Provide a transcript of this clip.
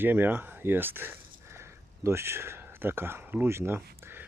Ziemia jest dość taka luźna.